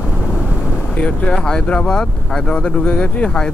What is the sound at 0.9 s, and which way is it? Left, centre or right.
Speech, left.